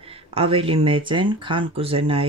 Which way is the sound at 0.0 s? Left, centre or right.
Centre.